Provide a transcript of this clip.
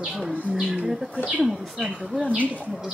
Reka twe turi mu bisanzwe, buriya n'undi ku mugore.